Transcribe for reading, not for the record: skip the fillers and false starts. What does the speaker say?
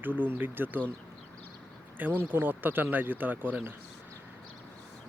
জুলুম, নির্যাতন, এমন কোনো অত্যাচার নাই যে তারা করে না।